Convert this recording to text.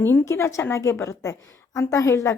ನಿನ್ಕಿನ್ನ ಚೆನ್ನಾಗೇ ಬರುತ್ತೆ ಅಂತ ಹೇಳಿದಾಗ.